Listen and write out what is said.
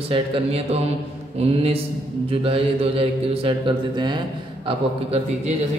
Set करनी है, तो हम 19 जुलाई 2021 सेट कर देते हैं। आप ओके कर दीजिए। जैसे।